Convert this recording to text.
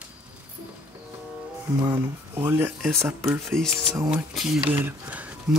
Mano, olha essa perfeição aqui, velho.